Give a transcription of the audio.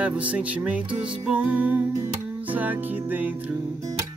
Levo sentimentos bons aqui dentro.